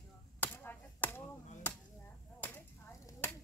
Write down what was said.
ขายจักโต